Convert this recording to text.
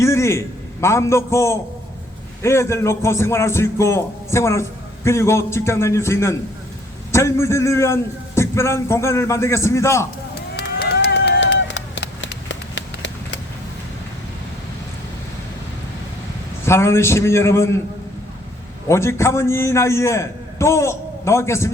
이들이 마음 놓고 애들 놓고 생활할 수 있고 그리고 직장 다닐 수 있는 젊은이들을 위한 특별한 공간을 만들겠습니다. 사랑하는 시민 여러분, 오직하면 이 나이에 또 나왔겠습니다.